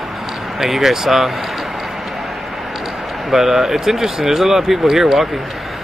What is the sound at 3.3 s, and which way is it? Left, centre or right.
Speech, centre.